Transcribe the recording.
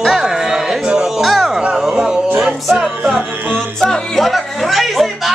A O. What a crazy.